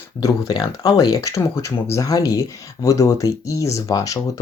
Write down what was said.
Другий варіант. Але якщо ми хочемо взагалі видалити і з вашого